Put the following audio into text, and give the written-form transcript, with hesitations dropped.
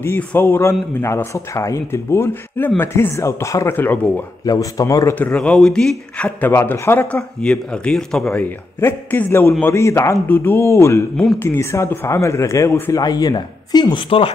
دي فورا من على سطح عينة البول لما تهز أو تحرك العبوة. لو استمرت الرغاوي دي حتى بعد الحركة يبقى غير طبيعية. ركز لو المريض عنده دول ممكن يساعده في عمل رغاوي في العينة. في مصطلح.